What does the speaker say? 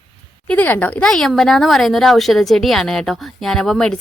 ഇത് കണ്ടോ, ഇത് അയ്യമ്പന എന്ന് പറയുന്ന ഒരു ഔഷധ ചെടിയാണ് കേട്ടോ. ഞാനപ്പോൾ